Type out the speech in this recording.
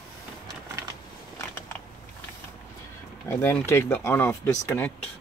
I then take the on-off disconnect.